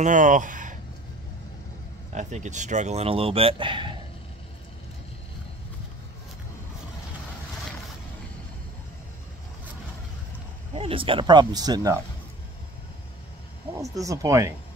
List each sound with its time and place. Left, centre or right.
0.0 s speech: right
2.1 s speech: right
10.7 s speech: right
13.7 s speech: centre